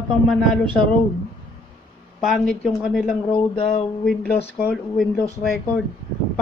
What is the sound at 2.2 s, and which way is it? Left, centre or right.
Speech, centre.